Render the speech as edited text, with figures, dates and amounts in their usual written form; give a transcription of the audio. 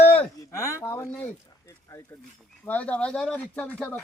હા? પાવન નહીં. વાયદા વાયદા, રિક્ષા બિક્ષા.